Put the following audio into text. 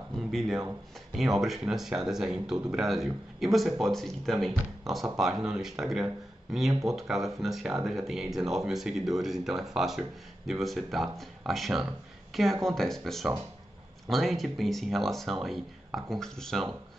1 bilhão em obras financiadas aí em todo o Brasil. E você pode seguir também nossa página no Instagram, minha.casafinanciada, já tem aí 19 mil seguidores, então é fácil de você estar achando. O que acontece, pessoal? Quando a gente pensa em relação aí à construção,